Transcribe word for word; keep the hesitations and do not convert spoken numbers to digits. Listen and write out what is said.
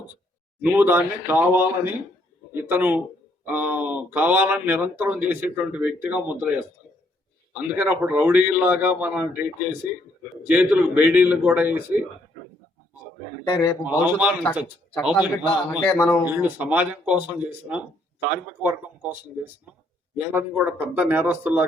నువ్వు దాన్ని కావాలని ఇతను ఆ, కావాలని నిరంతరం చేసేటువంటి వ్యక్తిగా ముద్ర వేస్తారు. అందుకని అప్పుడు రౌడీలాగా మనం ట్రీట్ చేసి చేతులకు బేడీలు కూడా వేసి అంటే రేపు భవిష్యత్తులో అవమానించవచ్చు. చట్టాలు గిట్ట అంటే మనం వీళ్ళు సమాజం కోసం చేసిన, కార్మిక వర్గం కోసం చేసిన వీళ్ళని కూడా పెద్ద నేరస్తుల్లాగా.